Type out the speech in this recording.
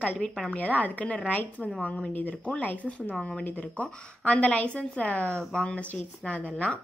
Cultivate பண்ண முடியாது. அதுக்குன்னு ரைட்ஸ் வந்து வாங்க வேண்டியது இருக்கும், லைசன்ஸ் வந்து வாங்க வேண்டியது இருக்கும். அந்த லைசன்ஸை வாங்கின ஸ்டேட்ஸ் தான் அதெல்லாம்.